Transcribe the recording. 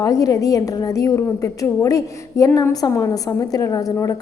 பாகீரதி என்ற நதியுருவம் பெற்று ஓடி என் அம்சமான சமுத்திரராஜனோடு.